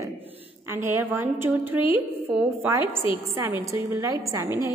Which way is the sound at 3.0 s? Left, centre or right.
Left.